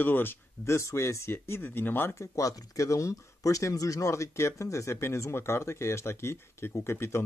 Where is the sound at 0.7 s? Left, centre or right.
Left.